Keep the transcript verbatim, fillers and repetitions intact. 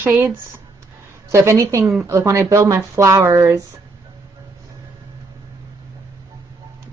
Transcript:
Shades. So if anything, like when I build my flowers,